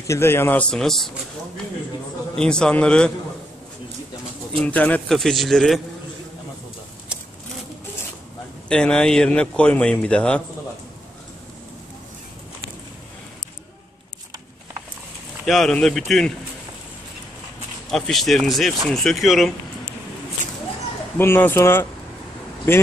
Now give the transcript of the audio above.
Şekilde yanarsınız. İnsanları, internet kafecileri enayi yerine koymayın bir daha. Yarın da bütün afişlerinizi hepsini söküyorum. Bundan sonra benim